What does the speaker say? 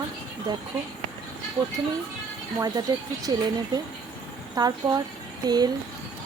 দেখো, প্রথমেই ময়দাটা একটু চেলে নেবে, তারপর তেল।